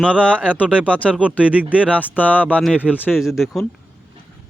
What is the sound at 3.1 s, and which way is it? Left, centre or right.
Speech, centre.